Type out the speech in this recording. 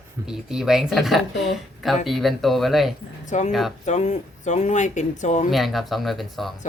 ตีไว้จั่งซั้น ตีเป็นโต ครับ ตีเป็นโตไปเลย สอง ครับ สองหน่วยเป็นสอง แม่นครับ สองหน่วยเป็นสอง ส